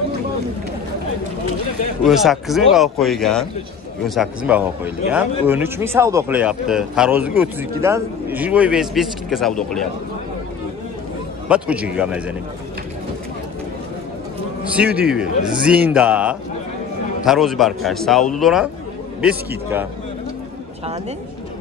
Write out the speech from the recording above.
18 ming baho qo'ygan. 18 ming baho qo'yilgan. 13 ming savdo qilyapti. Taroziga 32 dan живой вес без скидка savdo qilyapti. Ба тоҷикӣ гап мезанем. Сивдиви зинда тарози баркаш savdo доранд без скидка. Чанде?